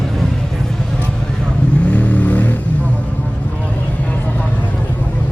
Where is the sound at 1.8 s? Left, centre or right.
Left.